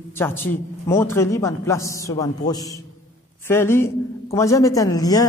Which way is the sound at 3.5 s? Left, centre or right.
Centre.